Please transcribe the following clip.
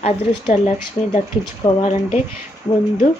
అదృష్ట లక్ష్మి దక్కించుకోవాలంటే ముందు.